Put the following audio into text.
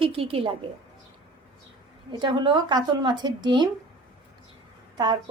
কি কি লাগে। এটা হলো কাতল মাছের ডিম, তারপর।